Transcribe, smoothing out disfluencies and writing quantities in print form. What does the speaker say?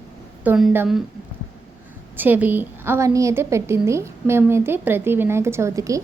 తొండం, చెవి అవన్నీ అయితే పెట్టింది. మేమైతే ప్రతి వినాయక చవితికి.